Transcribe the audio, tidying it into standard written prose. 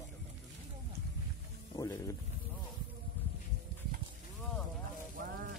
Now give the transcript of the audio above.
Ôi.